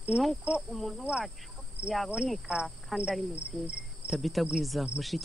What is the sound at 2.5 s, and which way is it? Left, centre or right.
Cricket, right.